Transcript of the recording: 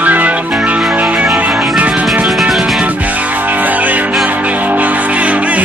(no speech)